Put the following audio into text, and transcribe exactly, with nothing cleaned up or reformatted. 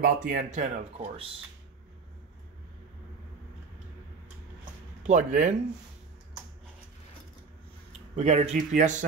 About the antenna, of course. Plugged in. We got our G P S